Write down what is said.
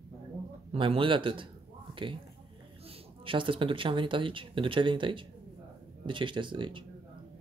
Mai mult de atât. Ok. Și astăzi pentru ce am venit aici? Pentru ce ai venit aici? De ce ești astăzi aici?